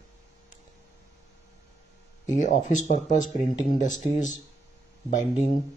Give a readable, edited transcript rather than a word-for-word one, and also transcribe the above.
ये office purpose, printing industries, binding.